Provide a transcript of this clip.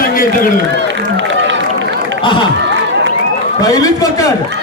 यांच्याकडून. आहा, पहिलीच पकड.